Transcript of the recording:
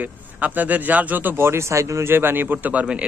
আপনাদের যার যত বডির সাইজ অনুযায়ী বানিয়ে পড়তে পারবেন।